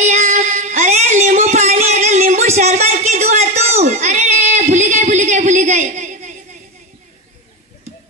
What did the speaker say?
અરે લીંબુ પાણી એટલે લીંબુ શરબત કીધું હતું. અરે રે, ભૂલી ગઈ, ભૂલી ગઈ, ભૂલી ગઈ.